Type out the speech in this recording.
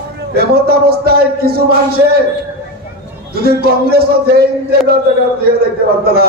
এমত অবস্থায় কিছু মানুষে যদি কংগ্রেসও দেন, দিয়ে যাইতে পারত না।